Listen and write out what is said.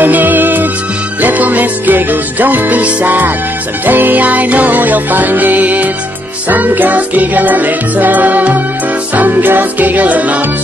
It. Little Miss Giggles, don't be sad. Someday I know you'll find it. Some girls giggle a little, some girls giggle a lot.